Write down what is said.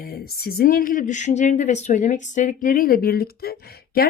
Sizinle ilgili düşüncelerinde ve söylemek istedikleriyle birlikte.